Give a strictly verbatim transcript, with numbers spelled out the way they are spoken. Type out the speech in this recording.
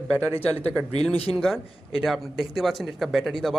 Battery চালিত একটা drill machine gun. এটা আপনি দেখতে পাচ্ছেন, একটা ব্যাটারি দেওয়া।